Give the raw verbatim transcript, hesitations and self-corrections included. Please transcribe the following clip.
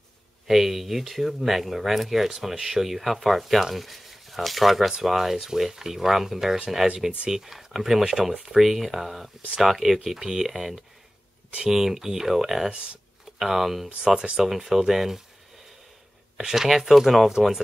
Hey YouTube, Magma Rhino here. I just want to show you how far I've gotten uh, progress-wise with the ROM comparison. As you can see, I'm pretty much done with three, uh, stock A O K P and Team E O S. Um, slots I still haven't filled in. Actually, I think I filled in all of the ones that